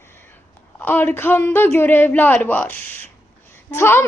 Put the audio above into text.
Arkanda görevler var. Tam.